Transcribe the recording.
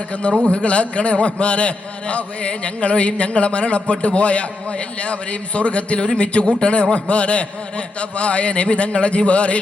റൂഹുകളാക്കണേ റഹ്മാനെ. അല്ലാഹുവേ, ഞങ്ങളെയും ഞങ്ങളെ മരണപ്പെട്ടു പോയ എല്ലാവരെയും സ്വർഗത്തിൽ ഒരുമിച്ച് കൂട്ടണേ റഹ്മാനെ. മുസ്തഫായ നബി തങ്ങളെ ജിവാറിൽ.